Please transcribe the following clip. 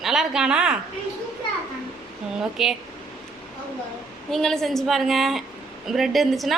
நல்லா இருக்கானா? ஓகே, நீங்களும் செஞ்சு பாருங்கள். ப்ரெட் இருந்துச்சுன்னா.